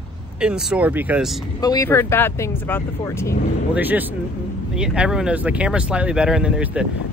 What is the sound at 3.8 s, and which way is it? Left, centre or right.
Speech, centre.